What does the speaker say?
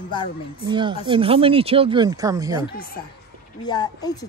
Environment. Yeah, and how many children come here? Thank you, sir. We are 80.